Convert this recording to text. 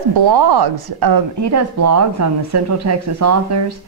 Blogs. He does blogs on the Central Texas authors.